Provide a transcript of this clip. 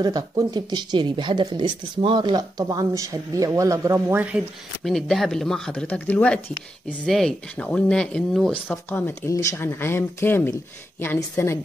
حضرتك كنت بتشتري بهدف الاستثمار، لا طبعا مش هتبيع ولا جرام واحد من الذهب اللي مع حضرتك دلوقتي. إزاي؟ إحنا قلنا انه الصفقة ما تقلش عن عام كامل، يعني السنة.